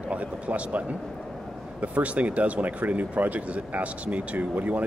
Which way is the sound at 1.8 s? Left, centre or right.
Right.